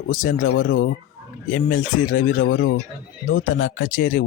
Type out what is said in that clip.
ಹುಸೇನ್ ರವರು, MLC ರವಿರವರು ನೂತನ ಕಚೇರಿ.